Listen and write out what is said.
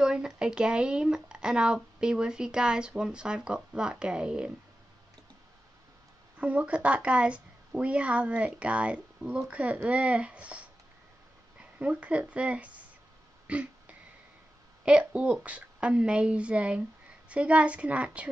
Join a game and I'll be with you guys once I've got that game. And look at that, guys. We have it, guys. Look at this. Look at this. It looks amazing. So you guys can actually